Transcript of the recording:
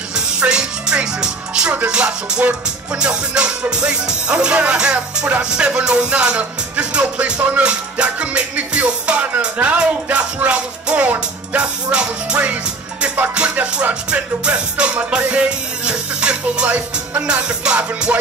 And strange faces. Sure, there's lots of work, but nothing else replaces the love I have for that 709er. There's no place on earth that could make me feel finer. No. That's where I was born. That's where I was raised. If I could, that's where I'd spend the rest of my days. Just a simple life, a 9 to 5 and white.